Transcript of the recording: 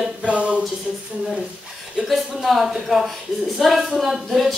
Брала участь як сценарист. Якась вона така, зараз вона, до речі,